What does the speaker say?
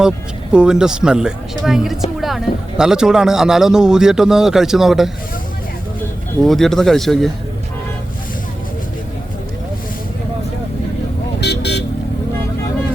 പൂവിന്റെ സ്മെല്ല്. പക്ഷെ ഭയങ്കര ചൂടാണ്. നല്ല ചൂടാണ്. എന്നാലും ഒന്ന് ഊതിയിട്ടൊന്ന് കഴിച്ചു നോക്കട്ടെ. ഊതിയിട്ടൊന്ന് കഴിച്ചു നോക്കിയേ.